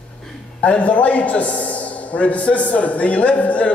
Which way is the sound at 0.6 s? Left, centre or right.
Left.